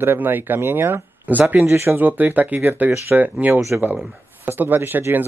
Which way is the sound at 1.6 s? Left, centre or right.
Right.